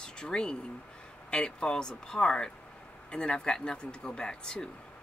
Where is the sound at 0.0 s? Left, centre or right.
Centre.